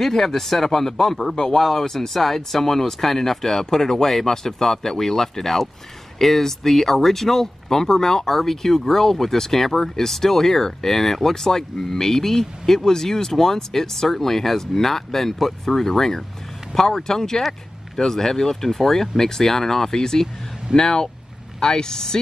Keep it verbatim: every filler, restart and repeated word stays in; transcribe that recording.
Did have this set up on the bumper, but while I was inside, someone was kind enough to put it away, must have thought that we left it out. Is the original bumper mount R V Q grill with this camper is still here, and it looks like maybe it was used once. It certainly has not been put through the ringer. Power tongue jack does the heavy lifting for you, makes the on and off easy. Now, I see